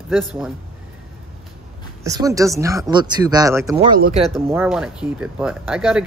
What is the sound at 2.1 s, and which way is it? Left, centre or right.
Speech, centre.